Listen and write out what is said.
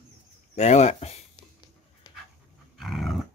Béo ạ.